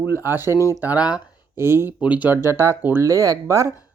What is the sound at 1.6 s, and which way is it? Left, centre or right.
Speech, right.